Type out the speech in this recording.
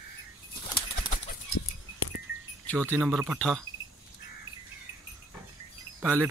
چوتھی نمبر پٹھا۔ پہلے۔